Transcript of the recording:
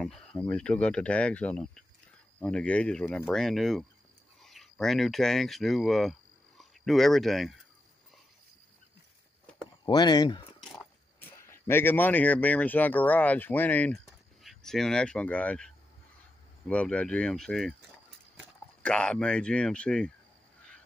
I mean, still got the tags on the gauges with them brand new tanks, new everything. Winning. Making money here at Beamer & Son Garage. Winning. See you in the next one, guys. Love that GMC. God made GMC.